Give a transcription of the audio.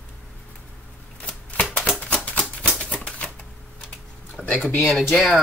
They could be in a jam.